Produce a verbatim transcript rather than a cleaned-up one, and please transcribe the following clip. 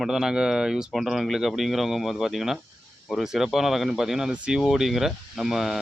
மட்டும் தான் நாங்கள் யூஸ் பண்ணுறோம் எங்களுக்கு அப்படிங்கிறவங்க வந்து பார்த்திங்கன்னா, ஒரு சிறப்பான ரகம்னு பார்த்தீங்கன்னா அந்த சிஓடிங்கிற நம்ம.